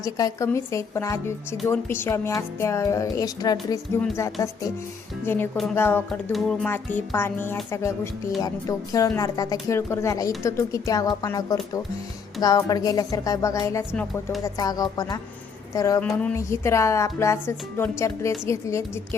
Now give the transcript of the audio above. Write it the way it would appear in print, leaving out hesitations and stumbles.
माझे काय कमीच आहेत, पण आधीची दोन पिशव्या मी असत्या एक्स्ट्रा ड्रेस घेऊन जात असते, जेणेकरून गावाकडे धूळ, माती, पाणी या सगळ्या गोष्टी. आणि तो खेळणार तर आता खेळकर झाला, इथं तो किती आगावपणा करतो, गावाकडे गेल्यासारखं काय बघायलाच नको तो त्याचा आगावपणा. तर म्हणून ही तर आपलं असंच दोन चार ड्रेस घेतले जितके.